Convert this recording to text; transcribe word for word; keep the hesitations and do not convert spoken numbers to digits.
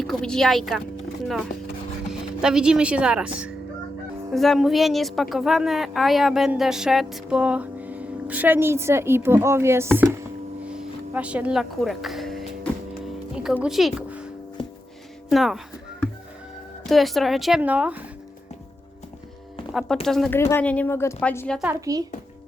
Kupić jajka. No. To widzimy się zaraz. Zamówienie spakowane, a ja będę szedł po pszenicę i po owies właśnie dla kurek i kogucików. No. Tu jest trochę ciemno, a podczas nagrywania nie mogę odpalić latarki.